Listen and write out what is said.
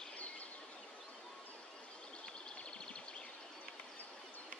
(no speech)